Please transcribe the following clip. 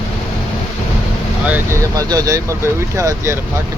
આ જે એમાં જો જયમલભાઈ ઉઠ્યા અત્યારે ફાંકી.